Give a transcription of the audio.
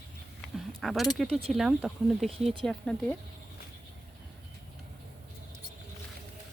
আবারও কেটেছিলাম, তখনও দেখিয়েছি আপনাদের।